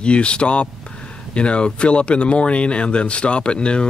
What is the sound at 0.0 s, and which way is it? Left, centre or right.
Speech, left.